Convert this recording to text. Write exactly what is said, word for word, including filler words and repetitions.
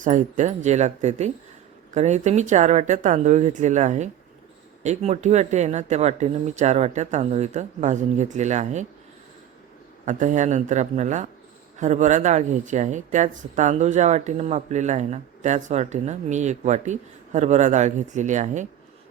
साहित्य जे लागते ते, कारण इथं मी चार वाट्या तांदूळ घेतलेला आहे. एक मोठी वाटी आहे ना, त्या वाटीनं मी चार वाट्या तांदूळ इथं भाजून घेतलेला आहे. आता ह्यानंतर आपल्याला हरभरा डाळ घ्यायची आहे. त्याच तांदूळ ज्या वाटीनं मापलेला आहे ना, त्याच वाटीनं मी एक वाटी हरभरा डाळ घेतलेली आहे.